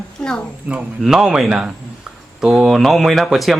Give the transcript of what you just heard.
9. 9 મહિના. તો 9 મહિના પછી.